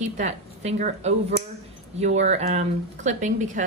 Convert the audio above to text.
Keep that finger over your clipping because